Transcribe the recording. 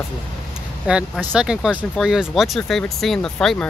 And my second question for you is, what's your favorite scene in the Frightmare?